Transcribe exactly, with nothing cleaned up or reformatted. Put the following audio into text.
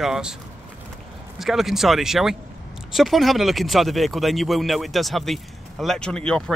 Cars. Let's get a look inside it, shall we? So upon having a look inside the vehicle then, you will know it does have the electronically operated